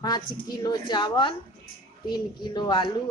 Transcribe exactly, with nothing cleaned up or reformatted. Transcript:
पाँच किलो चावल, तीन किलो आलू।